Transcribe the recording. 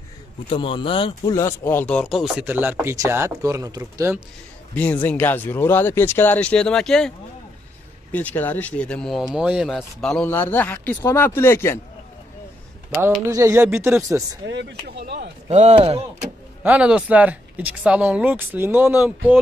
Bu tomondan xullas oldi orqa усилитель lar печать ko'rinib turibdi. Benzin, gaz yuraveradi. Pechkalari ishlaydimi, aka? Pechkalari ishlaydi, muammo emas. Balonlarda haqqingiz qolmabdi lekin. Balonni уже yeb bitiribsiz. Bu shu xolos. Ha. Ana do'stlar, ichki salon lyuks, linoleum, pol.